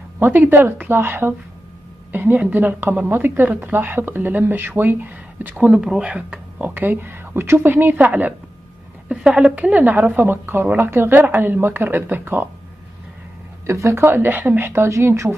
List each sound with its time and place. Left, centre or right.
0.2 s a woman's voice: right
9.1 s speech: centre; by 12.4 s right
13.7 s speech: right
14.0 s speech: right